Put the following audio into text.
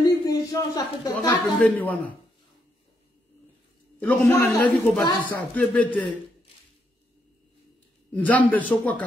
Livre de Jean chapitre 4. Waka Pembeni wana, eloko moko nalingaki kobakisa, toyebi ete Nzambe soko.